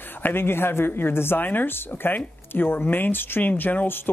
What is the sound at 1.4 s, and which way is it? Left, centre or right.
Speech, left.